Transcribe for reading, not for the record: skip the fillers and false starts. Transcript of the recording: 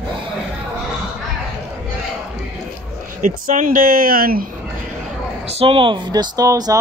It's Sunday and some of the stores are